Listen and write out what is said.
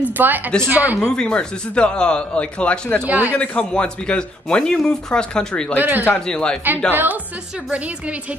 But this is our moving merch. This is the like collection that's only gonna come once, because when you move cross country like 2 times in your life, you don't. And Bill's sister Brittany is gonna be taking